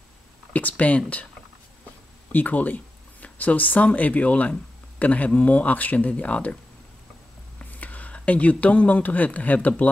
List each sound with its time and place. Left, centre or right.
0.5 s speech: left
2.3 s speech: left